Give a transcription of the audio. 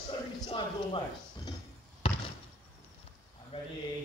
So many times almost. I'm ready.